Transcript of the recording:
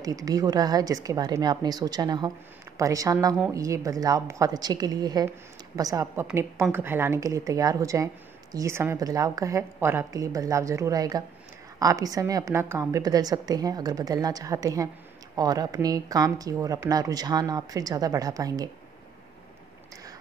भी हो रहा है जिसके बारे में आपने सोचा ना हो। परेशान ना हो, ये बदलाव बहुत अच्छे के लिए है। बस आप अपने पंख फैलाने के लिए तैयार हो जाएं। ये समय बदलाव का है और आपके लिए बदलाव ज़रूर आएगा। आप इस समय अपना काम भी बदल सकते हैं अगर बदलना चाहते हैं, और अपने काम की ओर अपना रुझान आप फिर ज़्यादा बढ़ा पाएंगे।